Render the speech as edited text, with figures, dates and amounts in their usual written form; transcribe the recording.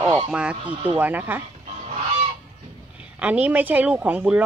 ออกมากี่ตัวนะคะ อันนี้ไม่ใช่ลูกของบุญ